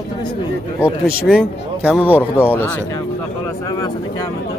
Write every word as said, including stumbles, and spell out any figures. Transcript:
Oltmish ming kami bor, xudo xolasa. Xudo xolasa hammasini kamida.